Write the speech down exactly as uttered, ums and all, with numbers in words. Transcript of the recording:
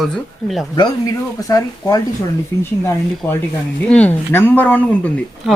Blouse. Blouse. Blouse మీరు ఒకసారి quality చూడండి. ఫినిషింగ్ కానివ్వండి, క్వాలిటీ కానివ్వండి, నెంబర్ వన్ ఉంటుంది.